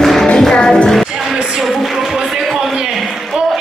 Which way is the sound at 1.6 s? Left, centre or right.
Centre.